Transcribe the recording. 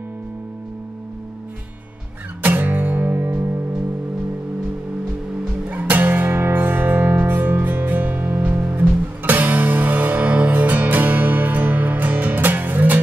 (no speech)